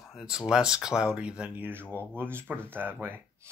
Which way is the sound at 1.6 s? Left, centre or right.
Right.